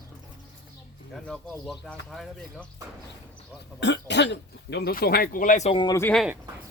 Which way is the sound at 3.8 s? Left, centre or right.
Left.